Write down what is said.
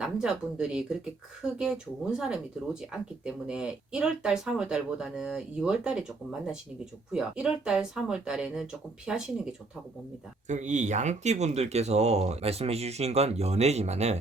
남자분들이 그렇게 크게 좋은 사람이 들어오지 않기 때문에 1월달, 3월달보다는 2월달에 조금 만나시는 게 좋고요. 1월달, 3월달에는 조금 피하시는 게 좋다고 봅니다. 그럼 이 양띠 분들께서 말씀해 주신 건 연애지만은